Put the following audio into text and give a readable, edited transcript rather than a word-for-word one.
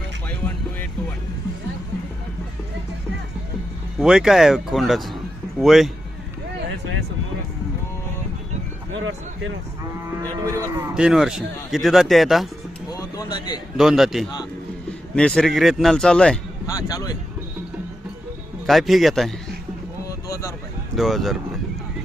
512821. वय काय आहे खोंडाचं वय? 3 वर्ष. किती दाते आहे आता? हो, दोन दाते. दोन दाते. हा. नैसर्गिक रेतनाल चालू आहे? हा, चालू आहे. काय फी घेत आहे? हो, 2000 रुपये. 2000 रुपये.